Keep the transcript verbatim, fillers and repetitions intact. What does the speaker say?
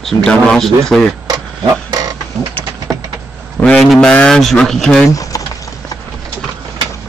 Some Donruss and Fleer. Yep. Randy Myers, rookie card.